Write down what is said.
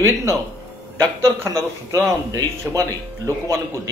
ବିଭିନ୍ନ ଡାକ୍ତରଖାନାର ସୂଚନା ଅନୁଯାୟୀ ସେମାନେ ଲୋକମାନଙ୍କୁ।